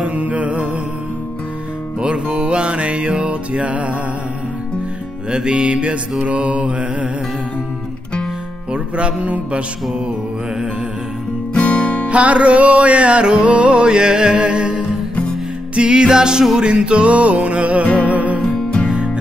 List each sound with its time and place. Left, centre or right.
0.0 s music: right
2.0 s music: right
5.3 s music: right
8.7 s music: right
11.5 s music: left
12.1 s music: right
18.4 s music: left